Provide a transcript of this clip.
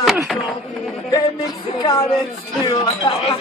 Ten Mexikánec, ty vole.